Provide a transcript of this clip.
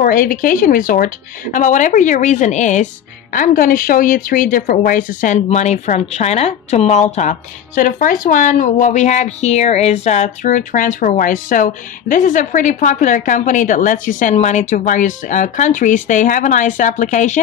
For a vacation resort. But whatever your reason is, I'm going to show you three different ways to send money from China to Malta. So the first one, what we have here is through TransferWise. So this is a pretty popular company that lets you send money to various countries. They have a nice application.